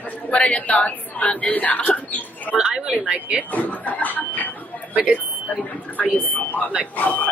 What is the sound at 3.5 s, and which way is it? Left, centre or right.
Speech, left.